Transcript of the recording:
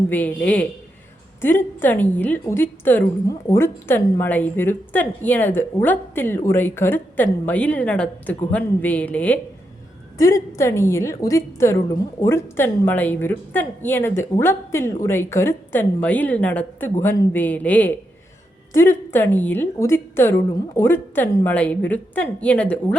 வேலே. திருத்தணியில் உதித்தருளும் ஒருத்தன் மலை விருத்தன் எனது உளத்தில் உறை கருத்தன் மயில் நடத்து குகன் வேலே. திருத்தணியில் உதித்தருளும் ஒருத்தன் மலை விருத்தன் எனது உளத்தில் உறை கருத்தன் மயில் நடத்து குகன் வேலே. திருத்தணியில் உதித்தருளும் ஒருத்தன் மலை விருத்தன் எனது.